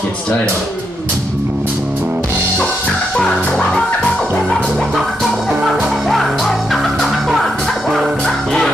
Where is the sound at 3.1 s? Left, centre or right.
Centre.